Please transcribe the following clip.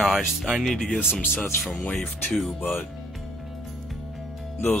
Now, I need to get some sets from Wave 2, but those